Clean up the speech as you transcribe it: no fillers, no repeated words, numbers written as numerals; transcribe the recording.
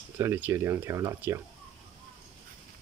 这里结两条辣椒。